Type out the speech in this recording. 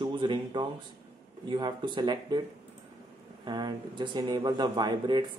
Choose ringtones. You have to select it and just enable the vibrate.